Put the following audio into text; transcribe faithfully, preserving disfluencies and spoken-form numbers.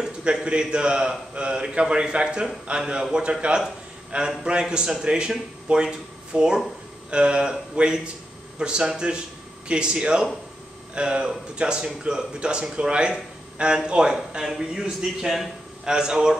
To calculate the uh, recovery factor and uh, water cut and brine concentration zero point four, uh, weight percentage K C L, uh, potassium, potassium chloride, and oil. And we use Decan as our